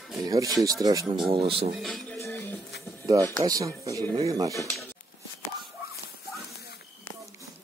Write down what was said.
І гарчить страшним голосом. Да, Кася каже, ну і нафіг.